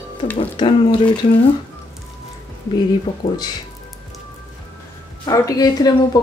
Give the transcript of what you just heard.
ତ ବର୍ତ୍ତମାନ ମୋର ଏଇଠି ମୁଁ ବିରି ପକାଉଛି, ଆଉ ଟିକେ ଏଥିରେ ମୁଁ।